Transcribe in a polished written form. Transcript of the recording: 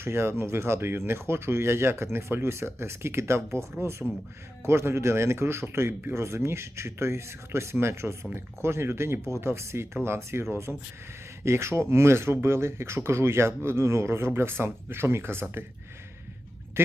Що я, ну, вигадую, не хочу, я як не хвалюся, скільки дав Бог розуму, кожна людина, я не кажу, що хтось розумніший чи хтось менш розумний. Кожній людині Бог дав свій талант, свій розум. І якщо ми зробили, якщо кажу, я, ну, розробляв сам, що мені казати?